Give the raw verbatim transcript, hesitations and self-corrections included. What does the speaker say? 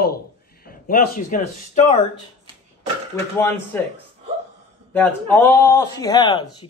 Well, she's gonna start with one sixth. That's all she has. She